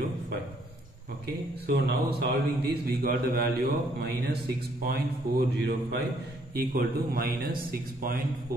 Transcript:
Okay, so now solving this, we got the value of minus 6.405 equal to minus 6.4.